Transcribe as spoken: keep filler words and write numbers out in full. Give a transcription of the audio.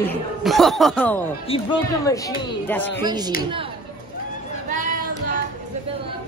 Whoa! He broke a machine. That's crazy. Isabella, Isabella.